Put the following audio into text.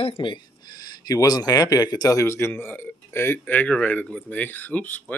Me. He wasn't happy. I could tell he was getting aggravated with me. Oops,